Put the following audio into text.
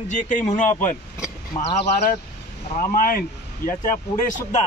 जे काही म्हणू आपण महाभारत, रामायण याच्या पुढे सुद्धा.